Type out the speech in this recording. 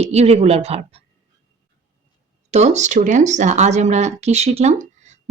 Irregular verb. তো students, আজ আমরা কি শিখলাম?